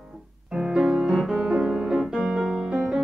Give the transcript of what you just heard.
(no speech)